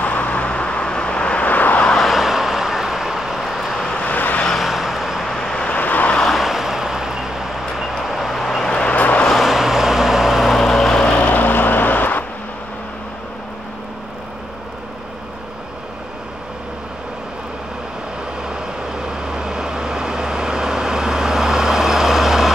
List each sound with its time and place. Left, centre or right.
0.0 s vehicle: left
1.5 s vehicle: left
2.0 s vehicle: centre
4.0 s vehicle: left
4.6 s vehicle: centre
5.3 s vehicle: centre
5.8 s vehicle: left
6.2 s vehicle: centre
8.4 s vehicle: centre
9.0 s vehicle: left
9.4 s vehicle: centre
11.1 s vehicle: left
18.5 s vehicle: centre